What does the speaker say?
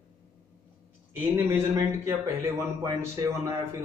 ए ने मेजरमेंट किया, पहले 1.7 आया, फिर।